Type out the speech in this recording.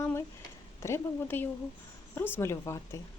Треба буде його розмалювати.